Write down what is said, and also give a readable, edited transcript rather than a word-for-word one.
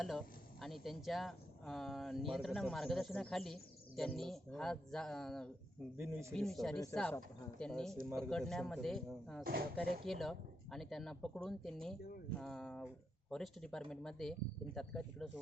आलं आणि त्यांच्या नियंत्रण मार्गदर्शनाखाली त्यांनी हा बिनविषारी साप त्यांनी पकडण्यामध्ये सहकार्य केलं आणि त्यांना पकडून त्यांनी फॉरेस्ट डिपार्टमेंटमध्ये त्यांनी तात्काळ तिकडं.